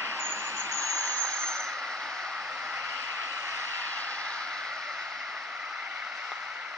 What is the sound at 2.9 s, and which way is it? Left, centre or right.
Vehicle, right.